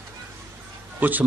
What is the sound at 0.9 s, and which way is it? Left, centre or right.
Speech, right.